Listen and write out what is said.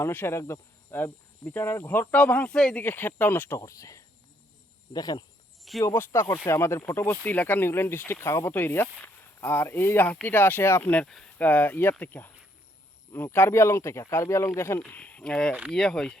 মানুষের একদম বিচারার ঘরটাও ভাঙছে, এদিকে ক্ষেতটাও নষ্ট করছে। দেখেন কি অবস্থা করছে আমাদের ফটোবস্তি এলাকার নিউল্যান্ড ডিস্ট্রিক্ট খাগাপত এরিয়া। আর এই হাতিটা আসে আপনার ইয়ার থেকে, কার্বি আংলং থেকে। কার্বি আংলং দেখেন ইয়ে হয়।